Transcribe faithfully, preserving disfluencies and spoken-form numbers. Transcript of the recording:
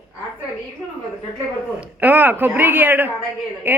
ಆಡ್ತೇವಲ್ಲ, ಈಗಲೂ ನಮ್ಗೆ ಅದು ಕಟ್ಲೆ ಬರ್ತದೆ. ಹಾಂ, ಕೊಬ್ಬರಿಗೆ ಎರಡು. ಆಡಂಗೇ ಇಲ್ಲ.